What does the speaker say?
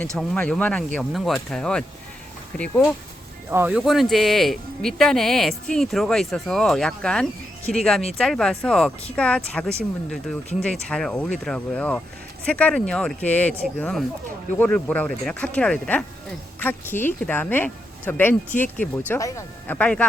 정말 요만한 게 없는 것 같아요. 그리고 요거는 이제 밑단에 스팅이 들어가 있어서 약간 길이감이 짧아서 키가 작으신 분들도 굉장히 잘 어울리더라고요. 색깔은요, 이렇게 지금 요거를 뭐라 그래야 되나? 카키라 그래야 되나? 네. 카키. 그 다음에 저 맨 뒤에 게 뭐죠? 빨강. 아, 빨강.